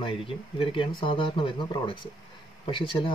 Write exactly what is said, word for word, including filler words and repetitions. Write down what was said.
ആയിരിക്കും. ഇവരൊക്കെയാണ് സാധാരണ വരുന്ന പ്രോഡക്ട്സ്. പക്ഷേ ചില